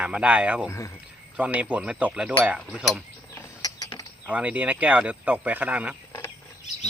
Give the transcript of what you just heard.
มาได้ครับผม ช่วงนี้ฝนไม่ตกแล้วด้วยอ่ะคุณผู้ชม เอาวางดีๆนะแก้วเดี๋ยวตกไปข้างล่างนะ